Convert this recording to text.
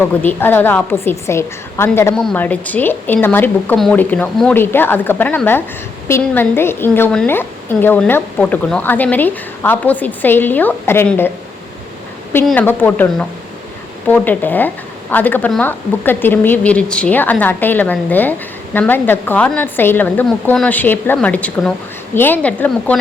பகுதி, அதாவது opposite side, அந்த இடமும் மடித்து இந்த மாதிரி புக்கை மூடிக்கணும். மூடிட்டு அதுக்கப்புறம் நம்ம பின் வந்து இங்கே ஒன்று இங்கே ஒன்று போட்டுக்கணும். அதேமாதிரி ஆப்போசிட் சைட்லேயும் 2 பின் நம்ம போட்டுடணும். போட்டுட்டு அதுக்கப்புறமா புக்கை திரும்பி விரித்து அந்த அட்டையில் வந்து நம்ம இந்த கார்னர் சைடில் வந்து முக்கோண ஷேப்பில் மடிச்சுக்கணும். ஏன் இந்த இடத்துல முக்கோண